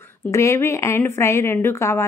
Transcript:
Gravy and fry రెండు కావాలి.